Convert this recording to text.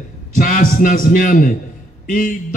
Czas na zmiany. I